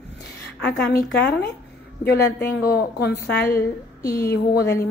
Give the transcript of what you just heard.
Acá mi carne, yo la tengo con sal y jugo de limón.